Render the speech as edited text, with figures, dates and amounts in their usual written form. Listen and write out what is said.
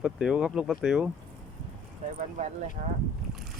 ป้าติ๋วครับลูกป้าติ๋ว ใส่แว่นๆเลยฮะ